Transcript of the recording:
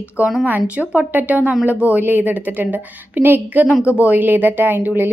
കോണും വാങ്ങിച്ചു. പൊട്ടറ്റോ നമ്മൾ ബോയിൽ ചെയ്തെടുത്തിട്ടുണ്ട്. പിന്നെ എഗ്ഗ് നമുക്ക് ബോയിൽ ചെയ്തിട്ട് അതിന്റെ ഉള്ളിൽ.